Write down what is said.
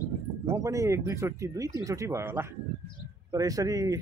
म पनि एक दुईचोटि, दुई तिनचोटि भयो होला, तर यसरी।